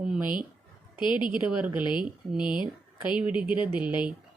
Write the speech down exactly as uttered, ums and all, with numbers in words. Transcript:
உம்மைத் தேடுகிறவர்களை நீர் கைவிடுகிறதில்லை.